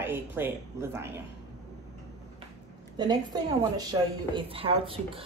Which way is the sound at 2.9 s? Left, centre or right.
Centre.